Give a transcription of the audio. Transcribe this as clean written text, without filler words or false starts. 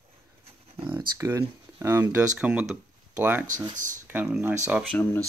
That's good. Does come with the black, so that's kind of a nice option. I'm going to